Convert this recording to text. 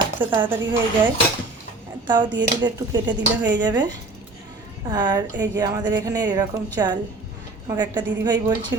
তো তাড়াতাড়ি হয়ে যায়, তাও দিয়ে দিলে একটু কেটে দিলে হয়ে যাবে। আর এই যে আমাদের এখানে এরকম চাল, আমাকে একটা দিদিভাই বলছিল।